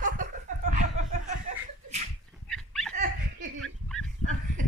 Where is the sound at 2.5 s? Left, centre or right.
Centre.